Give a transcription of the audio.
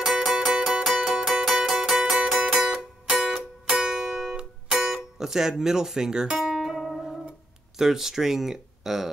Let's add middle finger, third string,